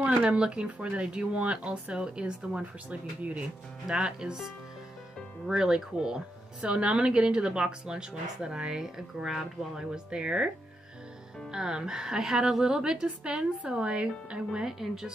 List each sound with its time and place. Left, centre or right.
0.0 s speech: right
3.8 s speech: centre
5.5 s speech: centre
11.5 s speech: centre
14.5 s speech: centre